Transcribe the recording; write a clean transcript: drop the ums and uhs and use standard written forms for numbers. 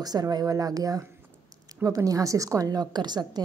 Survival आ गया। अब अपन यहाँ से इसको अनलॉक कर सकते हैं।